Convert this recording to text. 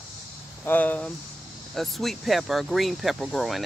A sweet pepper, a green pepper growing.